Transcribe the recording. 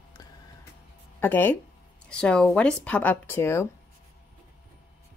Okay, so what is Pup up to?